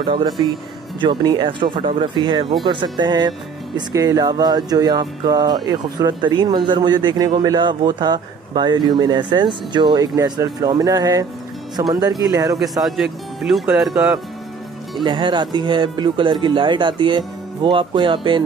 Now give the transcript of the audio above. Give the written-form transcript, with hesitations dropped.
Photography, जो अपनी astro photography है वो कर सकते हैं। इसके अलावा जो यहाँ का एक खूबसूरत तरीन मंज़र मुझे देखने को मिला वो था बायोल्यूमिनेसेंस, जो एक नेचुरल फिनोमिना है। समंदर की लहरों के साथ जो एक ब्लू कलर का लहर आती है, ब्लू कलर की लाइट आती है, वो आपको यहाँ पे।